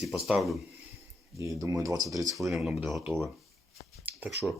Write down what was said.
Поставлю. І думаю, 20-30 хвилин воно буде готове. Так що.